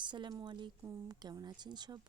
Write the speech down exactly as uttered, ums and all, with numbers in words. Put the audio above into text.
আসসালামু আলাইকুম, কেমন আছেন সব?